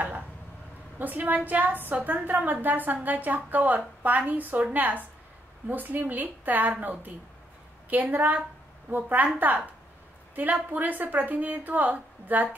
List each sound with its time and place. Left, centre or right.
0.9 s a woman's voice: right